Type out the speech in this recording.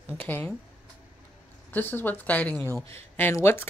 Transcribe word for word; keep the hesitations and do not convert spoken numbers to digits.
Okay? This is what's guiding you. And what's